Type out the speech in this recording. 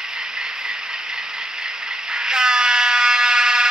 (no speech)